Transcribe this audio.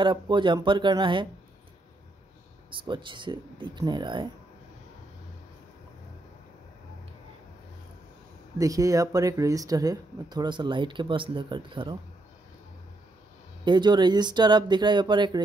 आपको जंपर करना है, इसको अच्छे से दिख नहीं रहा है। देखिए यहाँ पर एक रजिस्टर है, मैं थोड़ा सा लाइट के पास लेकर दिखा रहा हूँ। ये जो रजिस्टर आप दिख रहा है यहाँ पर एक।